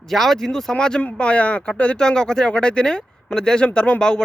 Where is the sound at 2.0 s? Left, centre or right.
Centre.